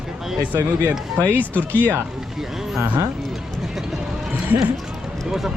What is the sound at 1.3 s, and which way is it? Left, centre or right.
Speech, left.